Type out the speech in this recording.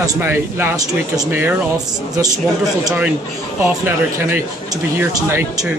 As my last week as mayor of this wonderful town of Letterkenny, to be here tonight to